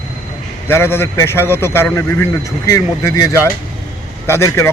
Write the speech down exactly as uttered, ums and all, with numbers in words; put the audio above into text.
যারা তাদের পেশাগত কারণে বিভিন্ন ঝুঁকির মধ্যে দিয়ে যায়, তাদেরকে।